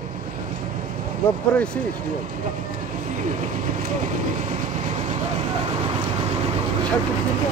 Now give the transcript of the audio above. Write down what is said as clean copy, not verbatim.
ما بريسيش ياك. شحال كدير؟